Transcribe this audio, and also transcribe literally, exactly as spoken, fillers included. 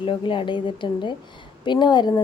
ലോക്കിൽ add ചെയ്തിട്ടുണ്ട്. പിന്നെ വരുന്നത്.